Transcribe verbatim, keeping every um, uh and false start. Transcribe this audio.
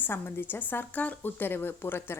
സംബന്ധിച്ച സർക്കാർ ഉത്തരവ് പുറത്തിറക്കി.